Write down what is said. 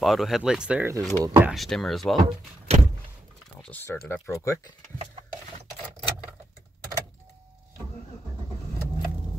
Auto headlights there. There's a little dash dimmer as well. I'll just start it up real quick.